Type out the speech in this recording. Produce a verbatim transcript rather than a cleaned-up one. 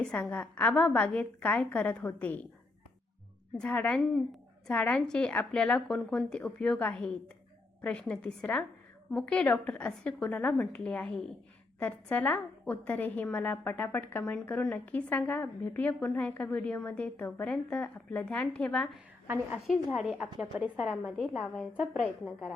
सांगा, आबा बागेत काय करत होते? झाडां झाडांचे आपल्याला कोणकोणते उपयोग आहेत? प्रश्न तिसरा, मुके डॉक्टर असे कोणाला म्हटले आहे? तर चला, उत्तरे हे मला पटापट कमेंट करून नक्की सांगा. भेटूया पुन्हा एका व्हिडिओमध्ये. तोपर्यंत आपलं ध्यान ठेवा आणि अशीच झाडे आपल्या परिसरामध्ये लावायचा प्रयत्न करा.